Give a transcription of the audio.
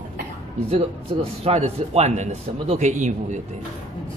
你这个 stride 是万能的，什么都可以应付，对不对？